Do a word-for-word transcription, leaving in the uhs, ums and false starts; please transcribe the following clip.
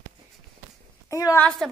ഇനി ലാസ്റ്റ്.